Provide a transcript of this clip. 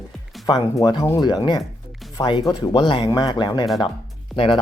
ฝั่งหัวทองเหลืองเนี่ยไฟก็ถือว่าแรงมากแล้วในระดับ